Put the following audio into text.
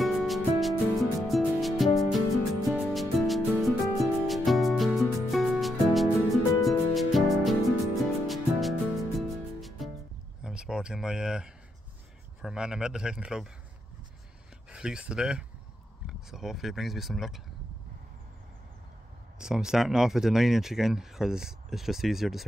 I'm sporting my Fermanagh Metal Detecting Club fleece today, so hopefully it brings me some luck. So I'm starting off with the 9-inch again because it's just easier to swing.